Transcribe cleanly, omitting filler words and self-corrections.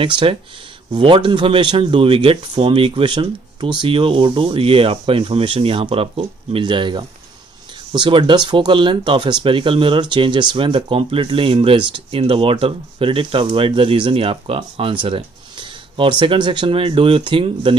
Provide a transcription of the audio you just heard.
Next है what information do we get from equation 2CaO2, ये आपका इन्फॉर्मेशन यहाँ पर आपको मिल जाएगा। उसके बाद does focal length of spherical mirror changes when the completely immersed in the water, predict of write the reason, ये आपका आंसर है। और सेकंड सेक्शन में do you think the